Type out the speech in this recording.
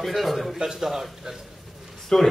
Touch the heart. Story.